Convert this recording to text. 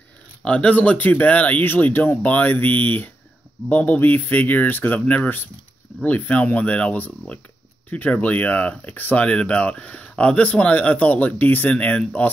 It doesn't look too bad. I usually don't buy the Bumblebee figures because I've never really found one that I was like too terribly excited about. This one I thought looked decent, and also